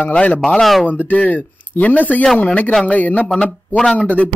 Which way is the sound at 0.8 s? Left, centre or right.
Left.